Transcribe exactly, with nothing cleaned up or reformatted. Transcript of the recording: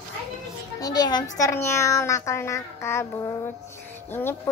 Ini dia hamsternya nakal-nakal, Bu. Ini.